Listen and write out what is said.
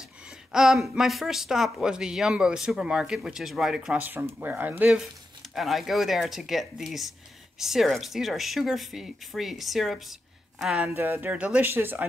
My first stop was the Jumbo supermarket, which is right across from where I live. And I go there to get these syrups. These are sugar-free syrups, and they're delicious. I